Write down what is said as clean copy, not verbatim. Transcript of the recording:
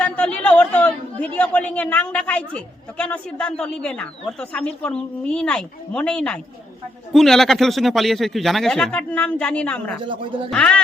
সিদ্ধান্ত নিল, ওর তো ভিডিও কলিং এ নাং ডাকাইছে, তো কেন সিদ্ধান্ত নিবে না? ওর তো স্বামীর পর ই নাই, মনেই নাই। কোন এলাকার ছেলের সঙ্গে পালিয়েছে কি জানা গেছে? এলাকার নাম জানি না আমরা। হ্যাঁ।